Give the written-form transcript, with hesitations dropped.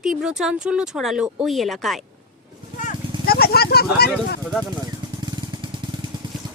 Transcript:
তীব্র চাঞ্চল্য ছড়ালো ওই এলাকায়।